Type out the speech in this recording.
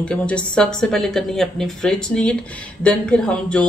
कि मुझे सबसे पहले करनी है अपनी fridge NEET, then फिर हम जो।